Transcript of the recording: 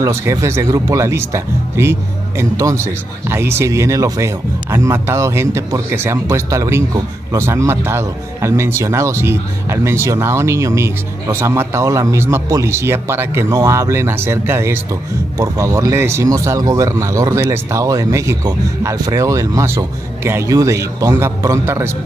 Los jefes de Grupo La Lista, ¿sí? Entonces, ahí se viene lo feo. Han matado gente porque se han puesto al brinco. Los han matado. Al mencionado Cid, al mencionado Niño Mix, los ha matado la misma policía para que no hablen acerca de esto. Por favor, le decimos al gobernador del Estado de México, Alfredo del Mazo, que ayude y ponga pronta respuesta.